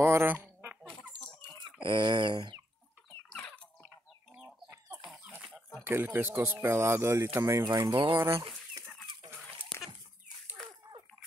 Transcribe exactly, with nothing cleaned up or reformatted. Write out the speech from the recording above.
Embora. É... Aquele pescoço pelado ali também vai embora.